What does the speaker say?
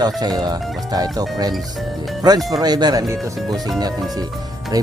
Out sa iyo, ah. Basta ito, friends. Friends forever. Andito si bossing natin si.